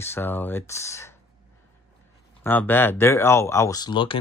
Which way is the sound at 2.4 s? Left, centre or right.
Centre.